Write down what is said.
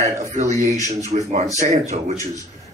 Affiliations with Monsanto, which is